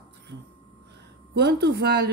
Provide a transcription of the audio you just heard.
Quanto vale